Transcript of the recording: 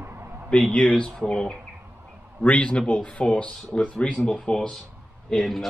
Be used for reasonable force, with reasonable force in